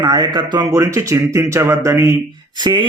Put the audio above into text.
నాయకత్వం గురించి చింతించవద్దని, సేయి.